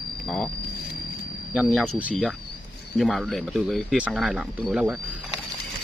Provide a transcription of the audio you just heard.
Đó, nhăn nheo xù xì ra. Nhưng mà để mà từ cái kia sang cái này là tương đối lâu đấy.